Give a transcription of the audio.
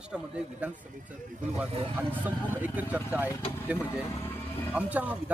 महाराष्ट्रामध्ये विधानसभेचं बिगुल वाजलं आणि संपूर्ण एकच चर्चा आहे, ते म्हणजे आमच्या.